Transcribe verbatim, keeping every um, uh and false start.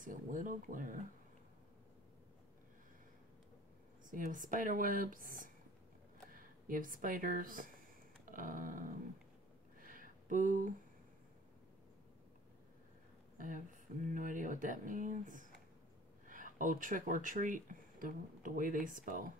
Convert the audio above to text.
See a little glare. So you have spider webs. You have spiders. Um, boo. I have no idea what that means. Oh, trick or treat. The, the way they spell.